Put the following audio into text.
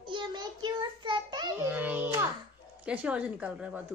You make you कैसी आवाज़ निकाल रहा है बातू?